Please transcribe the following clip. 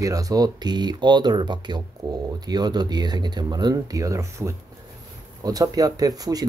개라서 the other 밖에 없고 the other 뒤에 생략된 말은 the other foot. 어차피 앞에 foot이.